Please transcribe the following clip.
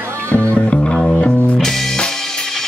(no speech)